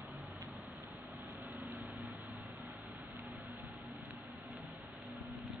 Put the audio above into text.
(no speech)